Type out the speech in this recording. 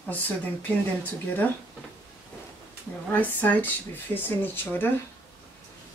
Also then pin them together. The right side should be facing each other.